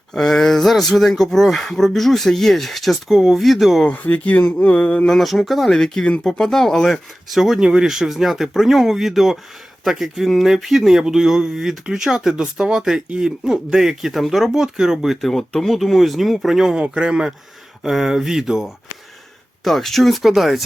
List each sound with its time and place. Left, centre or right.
0.1 s speech: centre
3.8 s speech: left
5.0 s speech: centre
16.7 s speech: centre
19.6 s speech: centre